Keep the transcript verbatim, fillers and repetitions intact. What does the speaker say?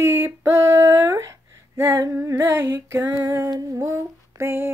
Deeper than Megan Whooping.